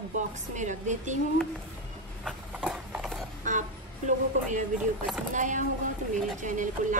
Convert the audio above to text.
Box में रख देती हूँ। आप लोगों को मेरा वीडियो पसंद आया होगा तो मेरे चैनल को।